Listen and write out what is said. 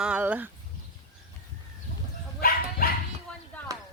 Iwan daw.